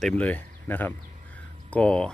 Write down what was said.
ต็มเลยนะครับ ก็